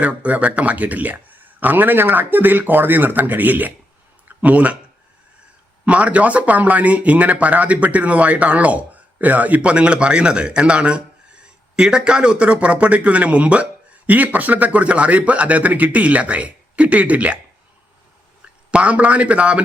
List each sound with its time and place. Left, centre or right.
0.0 s speech: right
5.8 s speech: right
18.7 s speech: right